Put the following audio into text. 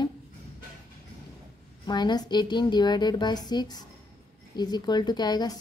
Minus 18 divided by 6 is equal to क्या आएगा?